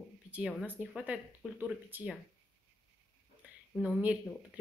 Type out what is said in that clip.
Питья. У нас не хватает культуры питья, именно умеренного.